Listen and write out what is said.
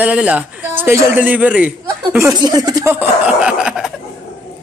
Dala nila. Special delivery. Ito.